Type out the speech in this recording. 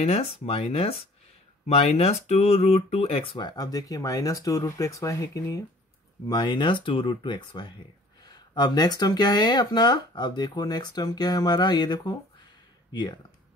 Minus minus minus 2 root 2 xy। अब देखिए -2 root 2 xy है कि नहीं है, -2 root 2 xy है। अब नेक्स्ट टर्म क्या है अपना, अब देखो नेक्स्ट टर्म क्या है हमारा, ये देखो ये।